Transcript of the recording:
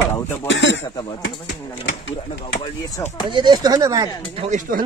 घाउ त बलिएछ त भति, पुरानो घाउ बलिएछ। यस्तो छैन ठाउँ यस्तो।